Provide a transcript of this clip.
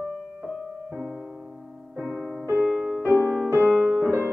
(no speech)